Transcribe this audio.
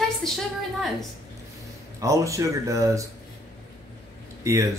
Taste the sugar in those. All the sugar does is